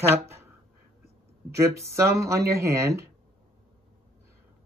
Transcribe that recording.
Cup, drip some on your hand.